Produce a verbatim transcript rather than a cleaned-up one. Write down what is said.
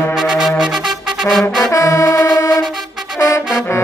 (no speech)